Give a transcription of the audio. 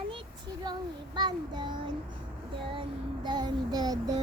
นี่ Shillong-ni ban dön, dön, dön, dön, dön.